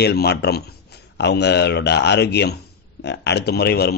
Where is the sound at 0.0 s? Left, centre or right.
Left.